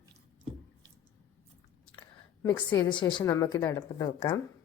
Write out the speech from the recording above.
Mix ചെയ്ത ശേഷം നമുക്കിത് അടുപ്പത്ത് വെക്കാം.